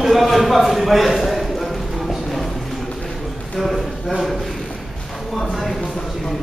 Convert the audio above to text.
La noi față de băieți. Teoretic. Acum n-are important ce.